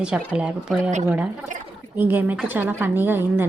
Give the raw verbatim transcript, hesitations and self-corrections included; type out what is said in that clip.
చెప్పలేకపోయారు కూడా. ఈ గేమ్ అయితే చాలా ఫన్నీగా అయిందండి.